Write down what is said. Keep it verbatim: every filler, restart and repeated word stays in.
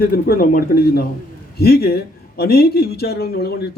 ಕೂಡ ನಾವು ಮಾಡ್ಕೊಂಡಿದ್ದೀವಿ ನಾವು. ಹೀಗೆ ಅನೇಕ ವಿಚಾರಗಳನ್ನು ಒಳಗೊಂಡಿರ್ತಕ್ಕಂಥ.